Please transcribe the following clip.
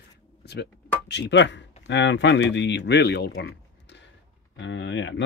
It's a bit cheaper. And finally, the really old one. Yeah,